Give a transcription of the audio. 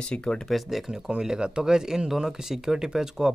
Security patch देखने को मिलेगा। तो गाइज इन दोनों की सिक्योरिटी पैच को।